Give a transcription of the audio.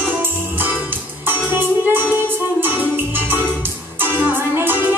தென்றலை கண்டு மாலை.